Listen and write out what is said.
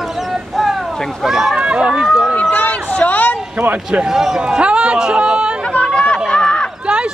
Cheng's got him. Oh, he's got him. Keep going, Sean. Come on, Cheng. Come on, Sean. Come on, Arthur. Go,